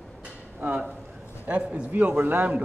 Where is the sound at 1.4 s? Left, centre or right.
Right.